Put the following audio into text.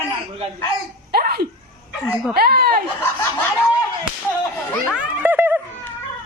এই! এই!